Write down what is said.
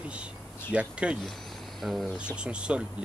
Qui accueille sur son sol.